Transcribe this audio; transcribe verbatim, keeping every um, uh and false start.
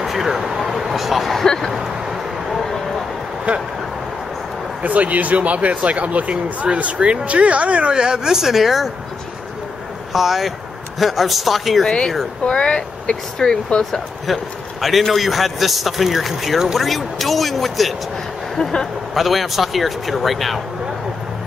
Computer. It's like you zoom up and it's like I'm looking through the screen. Gee, I didn't know you had this in here. Hi. I'm stalking your Wait computer. For it. Extreme close-up. I didn't know you had this stuff in your computer. What are you doing with it? By the way, I'm stalking your computer right now.